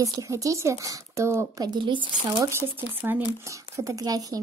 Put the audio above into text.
Если хотите, то поделюсь в сообществе с вами фотографиями.